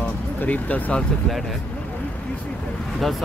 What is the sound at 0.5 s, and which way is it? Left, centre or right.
Speech, left.